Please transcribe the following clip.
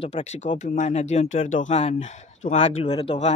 Το πραξικόπημα εναντίον του Ερντογάν, του Άγγλου Ερντογάν.